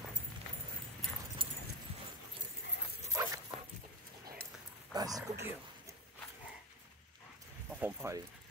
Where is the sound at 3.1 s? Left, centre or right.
Centre.